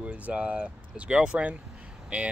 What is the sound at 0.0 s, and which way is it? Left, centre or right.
Speech, right.